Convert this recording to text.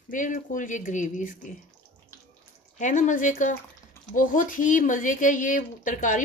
बिल्कुल ये ग्रेवी इसकी है ना मज़े का, बहुत ही मज़े का ये तरकारी।